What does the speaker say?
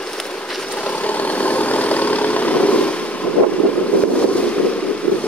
(no speech)